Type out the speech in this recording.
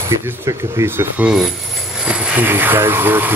He just took a piece of food. You can see these guys working.